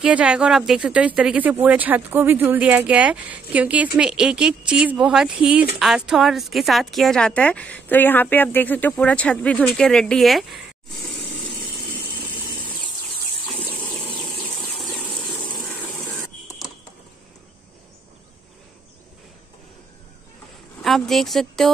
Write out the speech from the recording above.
किया जाएगा। और आप देख सकते हो इस तरीके से पूरे छत को भी धुल दिया गया है, क्योंकि इसमें एक एक चीज बहुत ही आस्था और इसके साथ किया जाता है। तो यहाँ पे आप देख सकते हो पूरा छत भी धुल के रेडी है। आप देख सकते हो।